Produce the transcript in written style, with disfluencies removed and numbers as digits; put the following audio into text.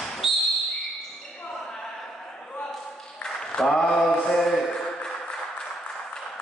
Foul, Eric.